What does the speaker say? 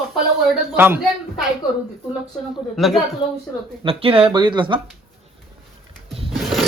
पप्पाला ओरडत थांब. बसू दे आणि काय करू दे, तू लक्ष नको देऊ. नक्की. जा, तुला उशीर होते. नक्की नाही बघितलंस ना?